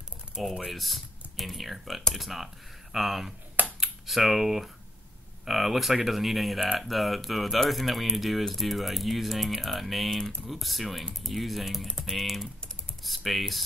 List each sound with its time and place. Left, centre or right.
0.7 s speech: centre
3.6 s computer keyboard: right
4.1 s speech: centre